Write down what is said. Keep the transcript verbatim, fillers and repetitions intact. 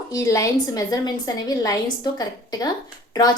ఈ lines measurements అనేవి లైన్స్తో కరెక్ట్గా డ్రా.